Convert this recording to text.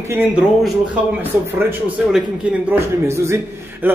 كاينين دروج واخا هو محسوب في ال rez-de-chaussée، ولكن كاينين دروج اللي مهزوزين. على.